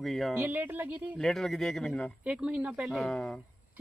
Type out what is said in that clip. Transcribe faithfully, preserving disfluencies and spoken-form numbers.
गई, हाँ। ये लेट लगी थी? लेट लगी थी एक महीना। एक महीना पहले। हाँ।